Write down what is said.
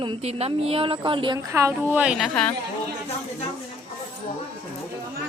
นมจีนน้ำเงี้ยวแล้วก็เลี้ยงข้าวด้วยนะคะ